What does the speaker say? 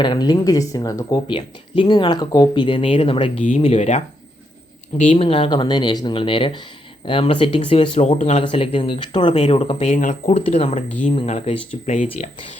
കിടക്കുന്ന link just നിങ്ങളൊന്ന് copy ചെയ്യാം. ലിങ്ക് നിങ്ങളൊക്കെ കോപ്പി ചെയ്ത് നേരെ നമ്മുടെ ഗെയിമിൽ വരാം. ഗെയിം നിങ്ങളൊക്കെ വന്നതിന് ശേഷം നിങ്ങൾ നേരെ നമ്മുടെ സെറ്റിങ്സ് സ്ലോട്ടുകളൊക്കെ സെലക്ട് ചെയ്ത് നിങ്ങൾക്ക് ഇഷ്ടമുള്ള പേര് കൊടുക്കാം. പേരുകളൊക്കെ കൊടുത്തിട്ട് നമ്മുടെ ഗെയിം നിങ്ങളൊക്കെ ജസ്റ്റ് പ്ലേ ചെയ്യാം.